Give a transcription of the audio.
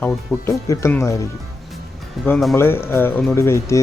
Output കിട്ടുന്നതായിരിക്കും. ഇപ്പോൾ നമ്മൾ ഒന്നുകൂടി വെയിറ്റ്.